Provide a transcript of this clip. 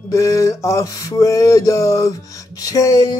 Been afraid of change.